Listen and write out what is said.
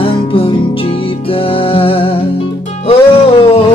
Pencipta. Oh.